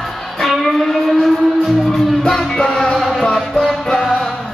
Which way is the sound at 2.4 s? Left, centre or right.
Centre.